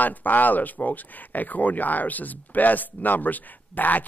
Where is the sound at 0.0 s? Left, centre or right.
Left.